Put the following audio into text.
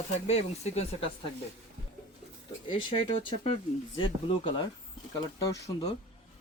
থাকবে এবং সিকোয়েন্সের কাজ থাকবে। তো এই শাড়িটা হচ্ছে আপনার jet blue colour, এই কালারটাও সুন্দর।